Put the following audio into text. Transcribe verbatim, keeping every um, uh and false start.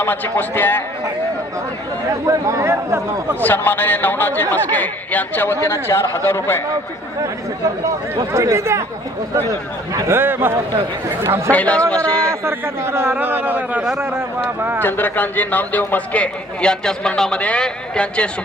नामाची कुस्ती आहे. सन्माननीय नवनाथजी मस्के यांच्या वतीनं चार हजार रुपये. कैलासवासी चंद्रकांतजी नामदेव मस्के यांच्या स्मरणामध्ये त्यांचे.